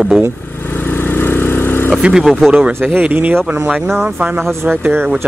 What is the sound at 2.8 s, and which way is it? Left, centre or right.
Speech, right.